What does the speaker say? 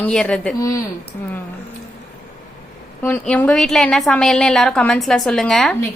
வாங்கிடுறது. உங்க வீட்ல என்ன சமையல்னு எல்லாரும் கமெண்ட்ஸ்ல சொல்லுங்க.